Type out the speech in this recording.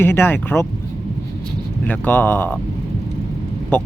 ให้ได้ครบ แล้วก็ ปก